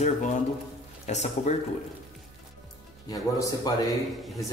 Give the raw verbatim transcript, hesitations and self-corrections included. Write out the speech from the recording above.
Reservando essa cobertura. E agora eu separei e reservei.